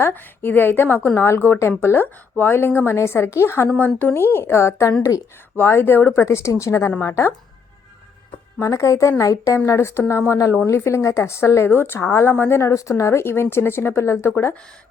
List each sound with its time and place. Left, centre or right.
0.0 s a woman's voice: left
8.5 s a woman's voice: left